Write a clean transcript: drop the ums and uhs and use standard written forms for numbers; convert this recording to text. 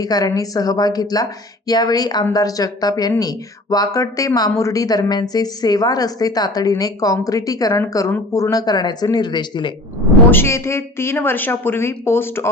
अधिकाऱ्यांनी सहभाग घेतला. यावेळी आमदार जगताप यांनी वाकड ते मामुर्डी दरम्यानचे सेवा रस्ते तातडीने काँक्रिटीकरण करून पूर्ण करण्याचे निर्देश दिले. मोशी येथे 3 वर्षापूर्वी पोस्ट.